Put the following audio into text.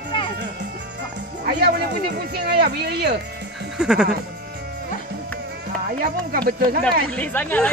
Ayah boleh pusing-pusing ayah, ya ya. Ayah pun bukan betul sangat. Dah pulih sangat.